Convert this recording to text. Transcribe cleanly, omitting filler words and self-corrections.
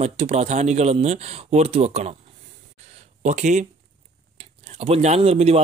മറ്റു പ്രധാനികളെന്ന് ഓർത്തു വെക്കണം. ഓക്കെ, അപ്പോൾ ജ്ഞാനനിർമ്മിതിവാദം.